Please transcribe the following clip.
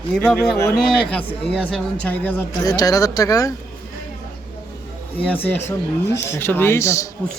এইভাবে অনেক আছে। এই আছে এখন 4000 টাকা। 4000 টাকা। এই আছে 120। 120।